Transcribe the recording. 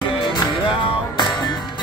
Check it out.